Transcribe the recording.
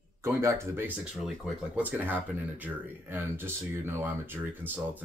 Going back to the basics really quick, like what's going to happen in a jury? And just so you know, I'm a jury consultant.